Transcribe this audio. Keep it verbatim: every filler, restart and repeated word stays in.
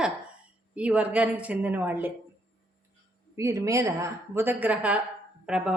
ఈ వర్గానికి చెందిన వాళ్ళే. వీరి మీద బుధగ్రహ ప్రభావం.